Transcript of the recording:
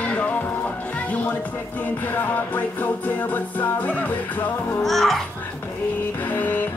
You wanna check into the Heartbreak Hotel, but sorry we're closed, baby.